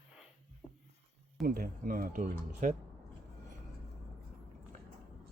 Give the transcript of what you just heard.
하면 돼. 하나, 둘, 셋.